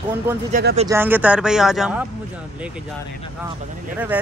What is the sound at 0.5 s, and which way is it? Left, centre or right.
Speech, right.